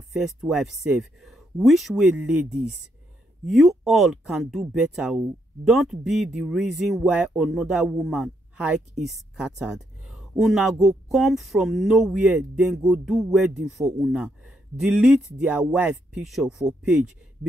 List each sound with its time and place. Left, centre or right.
0.1 s speech: centre